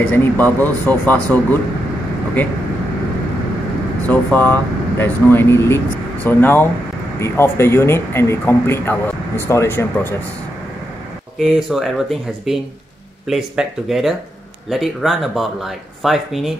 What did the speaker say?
There's any bubbles, so far so good. Okay, so far there's no any leaks. So now we off the unit and we complete our installation process. Okay, so everything has been placed back together. Let it run about like 5 minutes.